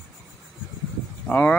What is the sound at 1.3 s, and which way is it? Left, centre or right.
Speech, left.